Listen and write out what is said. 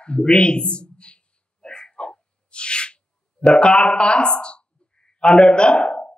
Bridge. The car passed under the